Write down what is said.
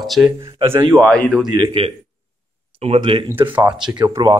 La ZenUI devo dire che è una delle interfacce che ho provato.